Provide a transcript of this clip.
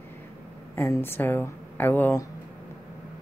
And so I will.